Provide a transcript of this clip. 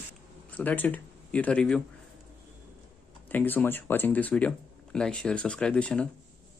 So that's it, ये था review. Thank you so much watching this video. Like, share, subscribe this channel.